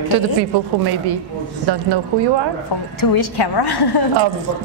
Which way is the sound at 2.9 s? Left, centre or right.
Left.